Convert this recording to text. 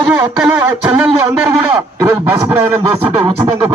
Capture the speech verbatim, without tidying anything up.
అక్కలు, చెల్లెళ్ళు అందరూ కూడా ఈరోజు బస్సు ప్రయాణం చేస్తుంటే ఉచితంగా.